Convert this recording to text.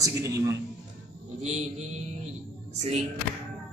Segini nih, Bang? Jadi ini sling.